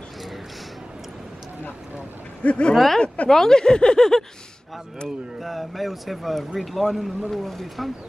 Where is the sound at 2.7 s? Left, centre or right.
Centre.